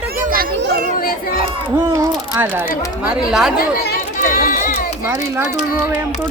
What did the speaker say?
હું આ લાડુ, મારી લાડુ, મારી લાડુ રોવે એમ.